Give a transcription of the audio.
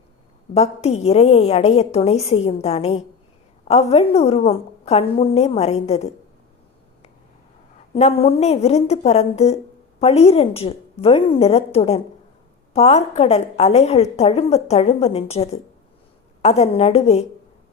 பக்தி இறையை அடைய துணை செய்யும் தானே. அவ்வெண் உருவம் கண்முன்னே மறைந்தது. நம் முன்னே விரிந்து பறந்து பளீரென்று வெண் நிறத்துடன் பாற்கடல் அலைகள் தழும்ப தழும்ப நின்றது. அதன் நடுவே